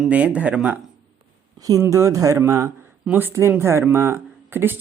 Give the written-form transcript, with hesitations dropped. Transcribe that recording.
ಒಂದೇ ಧರ್ಮ. ಹಿಂದೂ ಧರ್ಮ, ಮುಸ್ಲಿಂ ಧರ್ಮ,